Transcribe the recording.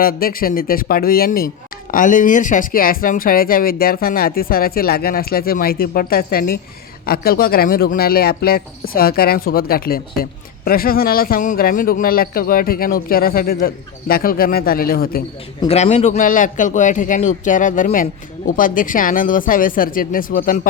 अध्यक्ष नितेश पाडवी यांनी आलेविहीर शासकीय आश्रमशाळेच्या विद्यार्थ्यांना अतिसाराची लागण असल्याचे माहिती पडताच त्यांनी अक्कलकुवा ग्रामीण रुग्णालय आपल्या सहकाऱ्यांसोबत गाठले. प्रशासनाला सांगून ग्रामीण रुग्णालय अक्कलकुवा या ठिकाणी उपचारासाठी दाखल करण्यात आलेले होते. ग्रामीण रुग्णालय अक्कलकुवा या ठिकाणी उपचारादरम्यान उपाध्यक्ष आनंद वसावे, सरचिटणीस वतन.